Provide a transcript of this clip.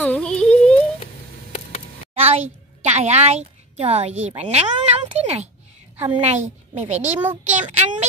Rồi, trời ơi, trời gì mà nắng nóng thế này. Hôm nay mình phải đi mua kem ăn mới.